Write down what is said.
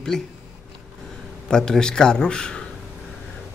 Para tres carros.